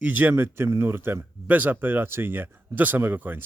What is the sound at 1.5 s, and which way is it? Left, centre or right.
Speech, right.